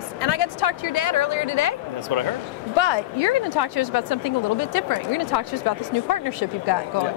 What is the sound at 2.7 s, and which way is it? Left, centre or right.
Speech, left.